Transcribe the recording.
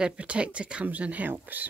Their protector comes and helps.